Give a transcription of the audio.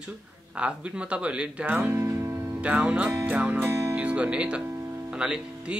Half बिटमा तपाईहरुले down down up down up use गर्ने है त। भन्नाले।